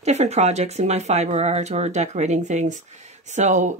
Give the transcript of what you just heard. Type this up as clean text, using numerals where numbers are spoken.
different projects in my fiber art or decorating things. So